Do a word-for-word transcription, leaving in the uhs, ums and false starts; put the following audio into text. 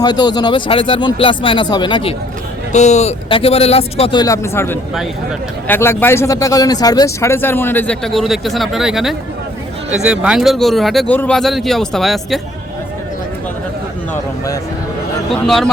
হয়তো ওজন হবে সাড়ে চার মন প্লাস মাইনাস হবে নাকি? তো একেবারে লাস্ট কত হলে আপনি ছাড়বেন? বাইশ হাজার টাকা। এক লাখ বাইশ হাজার টাকা হলে উনি ছাড়বে। সাড়ে চার মনের এই যে একটা গরু দেখতেছেন আপনারা এখানে, এই যে ভাঙ্গুড়ার গরুর হাটে। গরুর বাজারের কি অবস্থা ভাই আজকে? খুব নরম ভাই। খুব নর্মাল।